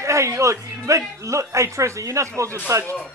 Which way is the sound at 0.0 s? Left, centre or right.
Right.